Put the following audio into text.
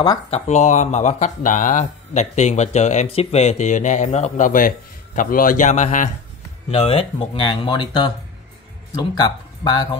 Bác, cặp loa mà bác khách đã đặt tiền và chờ em ship về thì nay em nó cũng đã về. Cặp loa Yamaha NS 1000 monitor, đúng cặp 3.